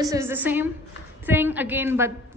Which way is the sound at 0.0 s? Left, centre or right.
Centre.